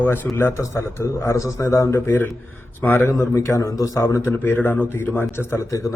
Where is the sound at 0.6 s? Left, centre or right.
Left.